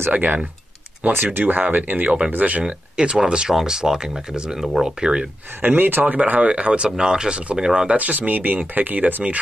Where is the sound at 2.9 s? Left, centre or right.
Centre.